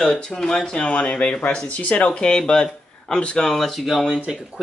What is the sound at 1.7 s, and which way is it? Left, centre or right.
Speech, left.